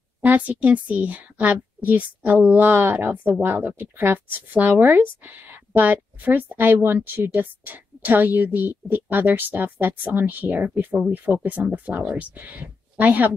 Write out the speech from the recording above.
As you can see, I've used a lot of the Wild Orchid Crafts flowers, but first I want to just tell you the other stuff that's on here before we focus on the flowers. I have